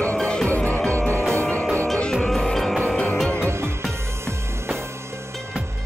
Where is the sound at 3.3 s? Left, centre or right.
Right.